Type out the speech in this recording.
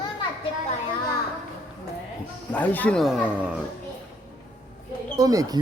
만들까요? 날씨는 음의.